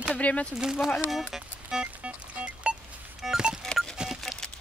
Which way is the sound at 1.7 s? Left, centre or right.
Right.